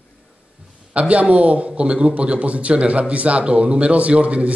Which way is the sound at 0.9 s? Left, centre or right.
Right.